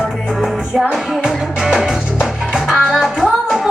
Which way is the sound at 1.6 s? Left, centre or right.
Centre.